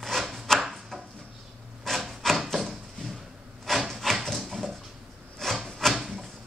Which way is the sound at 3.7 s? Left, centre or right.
Centre.